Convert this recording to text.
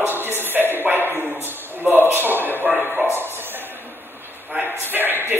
Bunch of disaffected white dudes who love Trump and their burning crosses. Right? It's very different.